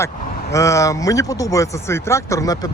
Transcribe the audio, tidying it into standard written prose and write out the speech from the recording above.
Так, мені подобається цей трактор на